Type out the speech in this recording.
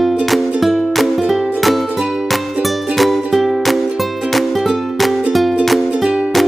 (no speech)